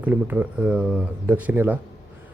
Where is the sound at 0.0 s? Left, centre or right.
Centre.